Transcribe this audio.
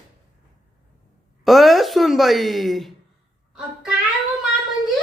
अ सुनबाई. काय हो मामनजी?